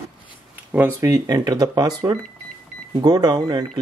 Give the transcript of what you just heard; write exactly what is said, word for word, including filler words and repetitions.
Once we enter the password, go down and click.